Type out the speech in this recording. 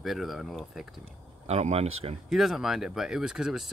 Bitter though, and a little thick to me. I don't mind the skin. He doesn't mind it, but it was because it was